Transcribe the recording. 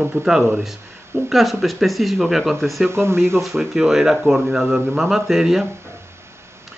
Computadores. Um caso específico que aconteceu comigo foi que eu era coordenador de uma matéria.